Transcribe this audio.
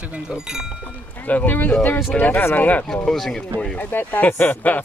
There was a death spider. Posing it for you. I bet that's.